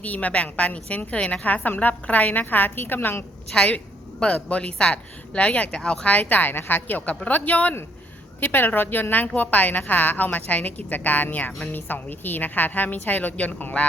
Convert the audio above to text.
ดีมาแบ่งปันอีกเช่นเคยนะคะสำหรับใครนะคะที่กำลังใช้เปิดบริษัท แล้วอยากจะเอาค่าใช้จ่ายนะคะ เกี่ยวกับรถยนต์ ที่เป็นรถยนต์นั่งทั่วไปนะคะ เอามาใช้ในกิจการเนี่ยมันมี 2 วิธีนะคะ ถ้าไม่ใช่รถยนต์ของเรา